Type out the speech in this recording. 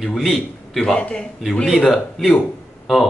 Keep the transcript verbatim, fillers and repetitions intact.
流利，对吧？对对。流利的六，哦。